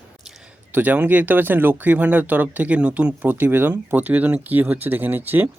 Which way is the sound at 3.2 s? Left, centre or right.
Right.